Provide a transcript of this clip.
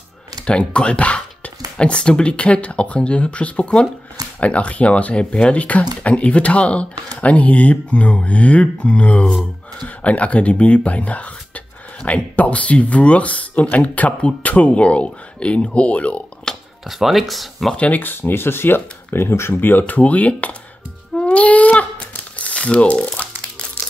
Da ein Golbat, ein Snubbly Cat, auch ein sehr hübsches Pokémon. Ein Achiamas Erbärlichkeit, ein Yveltal, ein Hypno, Hypno, ein Akademie bei Nacht, ein Bausi-Wurst und ein Kaputoro in Holo. Das war nix, macht ja nix. Nächstes hier mit dem hübschen Bioturi. So.